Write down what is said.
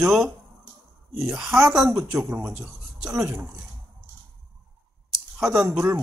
이 하단부 쪽을 먼저 잘라주는 거예요. 하단부를.